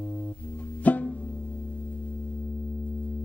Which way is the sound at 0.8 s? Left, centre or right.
Left.